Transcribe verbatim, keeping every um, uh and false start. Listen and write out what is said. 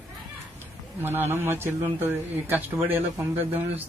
మా నాన్నమ్మ, మా చెల్లి ఉంటుంది. కష్టపడి ఎలా పంపిద్దామని.